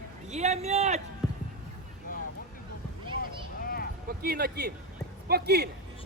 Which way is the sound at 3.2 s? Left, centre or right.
Left.